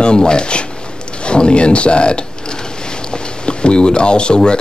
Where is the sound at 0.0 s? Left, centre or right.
Left.